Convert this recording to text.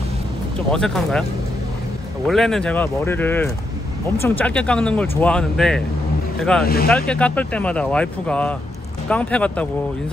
좀 어색한가요? 원래는 제가 머리를 엄청 짧게 깎는 걸 좋아하는데 제가 이제 짧게 깎을 때마다 와이프가 깡패 같다고.